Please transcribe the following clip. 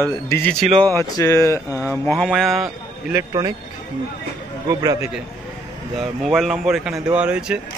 DG ছিল হচ্ছে Mahamaya electronic Gobra থেকে, যার মোবাইল নম্বর এখানে দেওয়া রয়েছে।